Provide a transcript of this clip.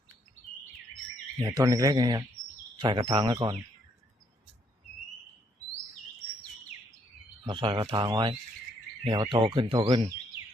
เนี่ยต้นเล็กๆเนี่ยใส่กระถางไว้ก่อน เราใส่กระถางไว้ เดี๋ยวโตขึ้นโตขึ้น